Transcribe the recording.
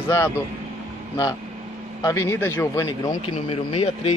Localizado na Avenida Giovanni Gronchi, número 63.